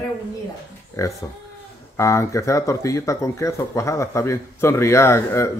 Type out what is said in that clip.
Reunida. Eso. Aunque sea tortillita con queso, cuajada, está bien. Sonría.